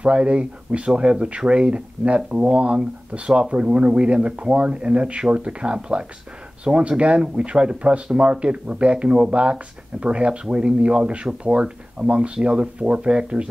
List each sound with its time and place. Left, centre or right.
0.0 s speech: right